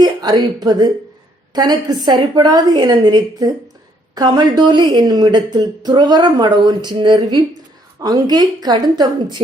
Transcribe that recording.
அறிவிப்பது தனக்கு சரிபடாது என நினைத்து கமல்டோலி என்னும் இடத்தில் துறவற மடம் ஒன்று நிறுவி அங்கே கடும் தவம்.